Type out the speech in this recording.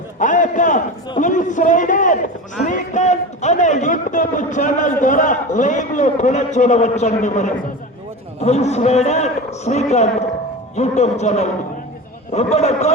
ఆ యొక్క pulls rider Srikanth అనే యూట్యూబ్ ఛానల్ ద్వారా లైవ్ లో కూడా చూడవచ్చండి. మరి bulls rider Srikanth YouTube channel.